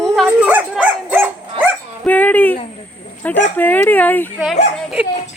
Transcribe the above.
പേടി ഏട്ടാ, പേടിയായി.